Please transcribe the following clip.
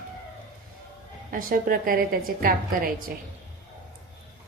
अशा प्रकारे त्याचे काप करायचे.